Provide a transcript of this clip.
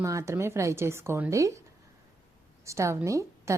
మాత్రమే ఫ్రై చేసుకోండి స్టవ్ని.